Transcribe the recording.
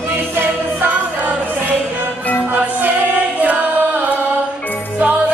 We sing the song of our Savior, our Savior.